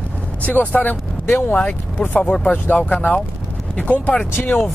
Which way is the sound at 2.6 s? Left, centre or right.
Left.